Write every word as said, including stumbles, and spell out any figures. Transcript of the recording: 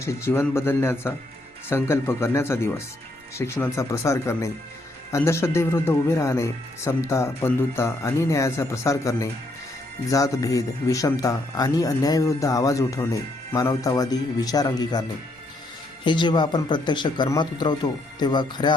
जीवन बदलण्याचा संकल्प करण्याचा दिवस. शिक्षणाचा प्रसार करणे, अंधश्रद्धेविरुद्ध उभे राहणे, समता, बंधुता आणि न्यायाचा प्रसार करणे, जातभेद, विषमता आणि अन्यायाविरुद्ध आवाज उठवणे, मानवतावादी विचार अंगीकारणे, हे जेव्हा आपण प्रत्यक्ष कर्मात उतरवतो तेव्हा खऱ्या.